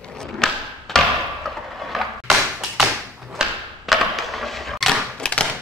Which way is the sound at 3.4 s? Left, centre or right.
Centre.